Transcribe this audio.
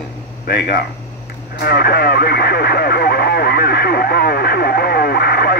They go. Downtown, they be Southside Oklahoma, Super Bowl, Super Bowl.